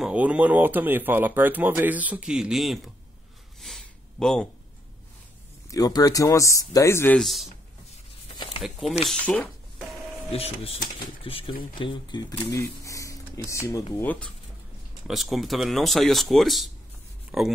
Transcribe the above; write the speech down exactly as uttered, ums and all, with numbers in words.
Ou no manual também fala, aperta uma vez isso aqui, limpa. Bom, eu apertei umas dez vezes. Aí começou. Deixa eu ver se eu tenho, acho que eu não tenho que imprimir em cima do outro. Mas como tá vendo, não saía as cores. Algumas